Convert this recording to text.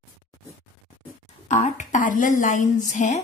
8 parallel lines हैं।